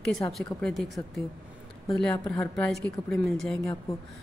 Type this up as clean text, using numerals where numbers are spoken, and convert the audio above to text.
के हिसाब से कपड़े देख सकते हो, मतलब यहाँ पर हर प्राइस के कपड़े मिल जाएंगे आपको।